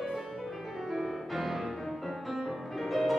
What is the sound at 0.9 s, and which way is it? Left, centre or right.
Music, centre.